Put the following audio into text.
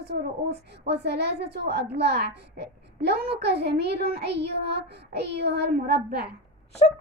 رؤوس وثلاثة أضلاع. لونك جميل أيها المربع.